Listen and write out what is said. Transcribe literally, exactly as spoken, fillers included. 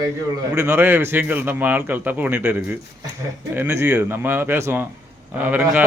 இப்படி நிறைய விஷயங்கள் நம்ம ஆட்கள் தப்பு பண்ணிகிட்டே இருக்குது. என்ன செய்யுது, நம்ம பேசுவோம். வருங்கால.